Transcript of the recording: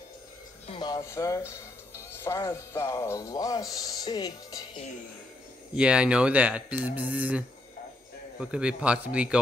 Mother, velocity. Yeah, I know that. Bzz, bzz. What could we possibly go?